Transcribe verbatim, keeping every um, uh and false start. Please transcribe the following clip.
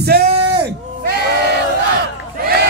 Say.